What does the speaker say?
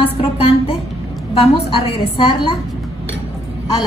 Más crocante, vamos a regresarla al